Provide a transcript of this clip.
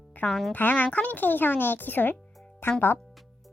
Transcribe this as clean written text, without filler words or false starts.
그런 다양한 커뮤니케이션의 기술, 방법.